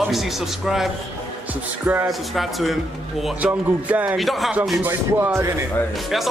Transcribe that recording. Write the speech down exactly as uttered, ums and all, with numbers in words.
Obviously, subscribe. Subscribe. Subscribe to him. Or whatnot. Jungle Gang. You don't have Jungle to, but if you want Squad. to, innit? That's.